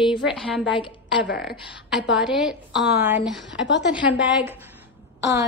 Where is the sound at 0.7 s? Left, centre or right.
Centre.